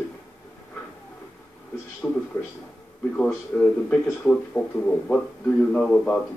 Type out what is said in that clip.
It's a stupid question because the biggest club of the world. What do you know about the